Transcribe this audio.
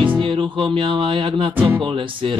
Znieruchomiała jak na cokole.